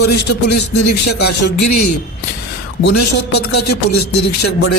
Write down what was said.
वरिष्ठ पोलीस निरीक्षक अशोक गिरी, गुन्हे शोध पथकाचे पोलीस निरीक्षक बडे.